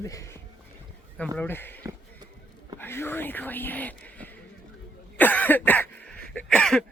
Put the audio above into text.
നമ്മളവിടെ, അയ്യോ എനിക്ക് വയ്യേ.